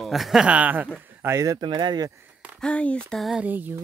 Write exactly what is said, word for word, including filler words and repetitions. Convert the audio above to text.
Ahí de temerario. Ahí estaré yo.